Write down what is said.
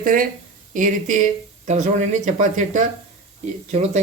ಈ ರೀತಿ ಕಲಸ್ಕೊಂಡಿನಿ ಚಪಾತಿ ಹಿಟ್ಟು ಚಲೋ.